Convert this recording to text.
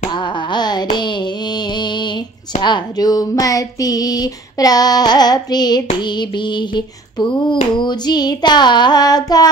Charumati प्रप्रीतिभिः Pujita.